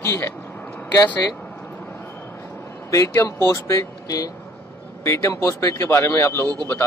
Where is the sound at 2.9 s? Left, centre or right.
Left.